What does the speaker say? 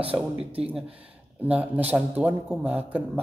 Sao ditoy nga nasantuan kuma ken.